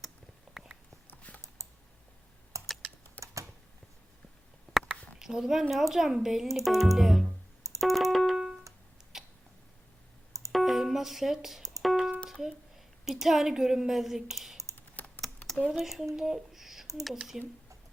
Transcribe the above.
O zaman ne alacağım belli belli. Elmas set artı bir tane görünmezlik. Bu arada şunu basayım.